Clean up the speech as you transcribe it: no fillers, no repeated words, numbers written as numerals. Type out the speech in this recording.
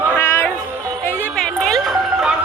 আর এই যে প্যান্ডেল।